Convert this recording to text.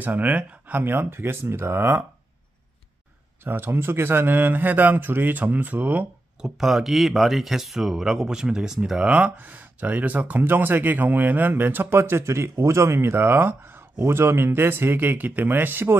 계산을 하면 되겠습니다. 자, 점수 계산은 해당 줄의 점수 곱하기 마리 개수라고 보시면 되겠습니다. 자, 이래서 검정색의 경우에는 맨 첫 번째 줄이 5점입니다. 5점인데 3개 있기 때문에 15.